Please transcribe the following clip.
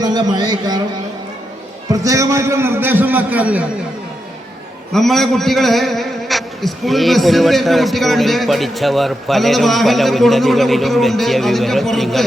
നല്ല മഴയെക്കാറും പ്രത്യേകമായിട്ടുള്ള നിർദ്ദേശം വെക്കാറില്ല. നമ്മളെ കുട്ടികളെ സ്കൂളിൽ ഈ പുൽവെട്ട സ്കൂളിൽ പഠിച്ചവർ പലരും പല ഉന്നതികളിലും എത്തിയ വിവരം നിങ്ങൾ.